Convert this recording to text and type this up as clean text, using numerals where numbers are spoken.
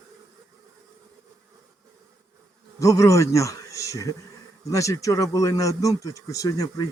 Доброго дня ще. Значить, вчора були на одному точку, сьогодні приїхали.